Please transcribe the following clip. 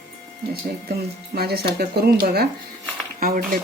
असं एकदम माझ्यासारखं करून बघा, आवडले.